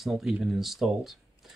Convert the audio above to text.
It's not even installed.